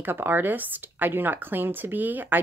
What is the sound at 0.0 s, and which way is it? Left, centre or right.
A woman's voice, right.